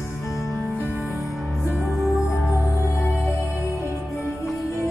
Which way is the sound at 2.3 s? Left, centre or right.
Left.